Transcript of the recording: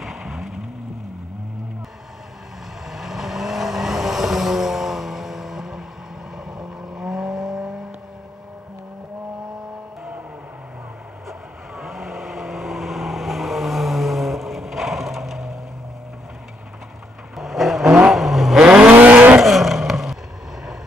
(no speech)